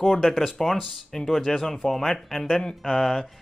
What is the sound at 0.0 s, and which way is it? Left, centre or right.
Speech, centre.